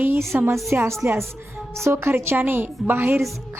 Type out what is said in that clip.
समस्या असल्यास स्वखर्चाने बाहेर.